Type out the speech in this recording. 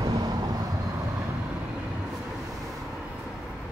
(no speech)